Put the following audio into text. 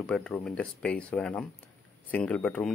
ബെഡ്റൂമിന്റെ space വേണം. Single ബെഡ്റൂമിന്റെ.